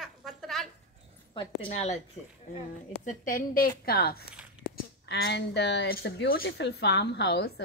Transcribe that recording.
10 நாள். 10 நாள் ஆச்சு. It's a 10-day calf and it's a beautiful farm house.